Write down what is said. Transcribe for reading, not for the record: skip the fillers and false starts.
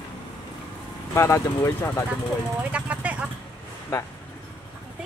បាទដាក់ជាមួយចាដាក់ជាមួយ ដាក់មកទេអស់ ដាក់។